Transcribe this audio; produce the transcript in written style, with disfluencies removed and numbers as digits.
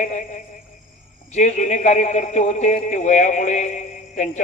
जे जुने कार्यकर्ते होते ते वयामुळे त्यांच्या.